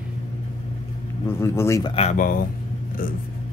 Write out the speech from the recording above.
We'll leave an eyeball of.